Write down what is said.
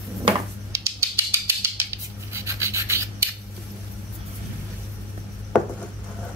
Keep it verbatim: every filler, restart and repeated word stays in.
(no speech)